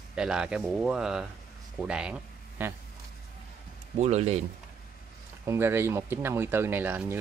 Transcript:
Đây là cái búa của đảng ha, búa lưỡi liềm Hungary 1954 này là hình như.